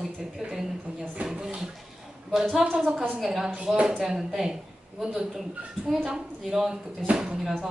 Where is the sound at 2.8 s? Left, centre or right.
Centre.